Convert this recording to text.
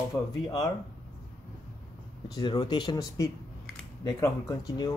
Of a VR, which is a rotational speed, the aircraft will continue.